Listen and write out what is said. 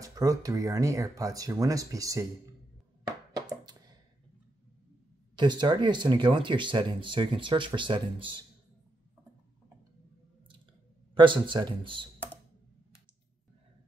Pro 3 or any AirPods to your Windows PC. To start, you're going to go into your settings so you can search for settings. Press on settings.